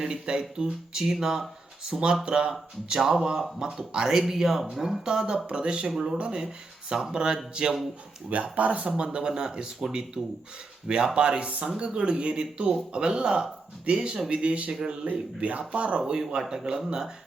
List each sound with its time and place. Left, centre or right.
0.0 s speech: centre
1.8 s speech: right
5.5 s speech: right
8.5 s speech: right
9.1 s speech: right
14.7 s speech: centre
15.0 s speech: right
16.0 s speech: centre